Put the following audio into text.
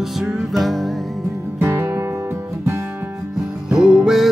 Survive. Always.